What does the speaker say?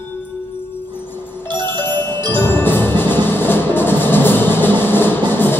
(no speech)